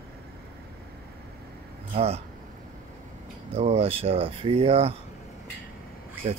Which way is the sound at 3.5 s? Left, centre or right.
Right.